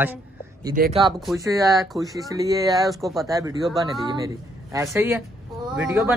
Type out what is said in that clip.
ये देखा, अब खुश है, खुश इसलिए है, उसको पता है वीडियो बन रही है मेरी। ऐसे ही है वीडियो बन।